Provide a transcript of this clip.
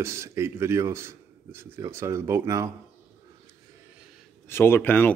8 videos. This is the outside of the boat now. Solar panel.